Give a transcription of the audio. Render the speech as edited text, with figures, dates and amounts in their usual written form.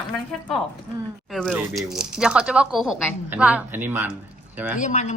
มันแค่กรอบ รีวิว รีวิว เดี๋ยวเขาจะว่าโกหกไง อันนี้ ว่า อันนี้มันใช่ไหม มันยัง